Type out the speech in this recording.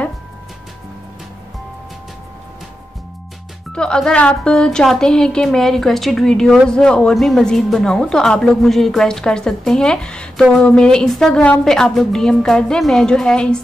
तो अगर आप चाहते हैं कि मैं रिक्वेस्टेड वीडियोस और भी मज़ीद बनाऊं तो आप लोग मुझे रिक्वेस्ट कर सकते हैं। तो मेरे इंस्टाग्राम पे आप लोग डीएम कर दें, मैं जो है।